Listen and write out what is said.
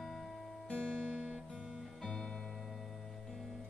(no speech)